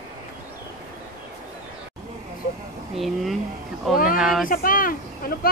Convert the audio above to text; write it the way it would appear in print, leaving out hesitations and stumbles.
In all the house. Isa pa. Ano pa?